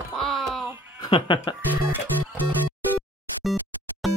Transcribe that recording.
Bye.